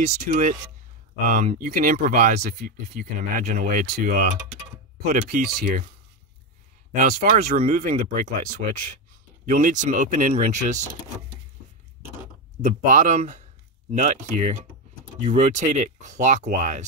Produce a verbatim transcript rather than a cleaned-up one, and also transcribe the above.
To it. Um, you can improvise if you, if you can imagine a way to uh, put a piece here. Now, as far as removing the brake light switch, you'll need some open end wrenches. The bottom nut here, you rotate it clockwise.